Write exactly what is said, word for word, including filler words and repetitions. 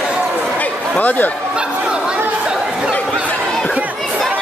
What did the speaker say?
Молодец.